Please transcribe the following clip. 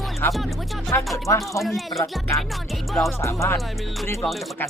ครับ ถ้าเกิดว่าเขามีประกันเราสามารถเรียกร้องจากประกัน